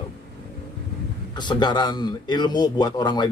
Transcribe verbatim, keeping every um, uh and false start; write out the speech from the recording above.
kesegaran ilmu buat orang lain.